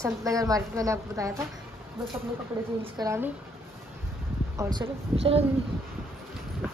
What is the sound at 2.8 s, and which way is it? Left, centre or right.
Speech, centre.